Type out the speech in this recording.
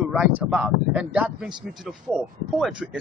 Write about. And that brings me to the fore. Poetry is